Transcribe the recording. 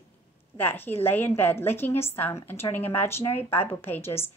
that he lay in bed licking his thumb and turning imaginary Bible pages.